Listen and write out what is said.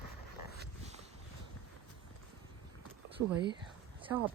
สวยชอบ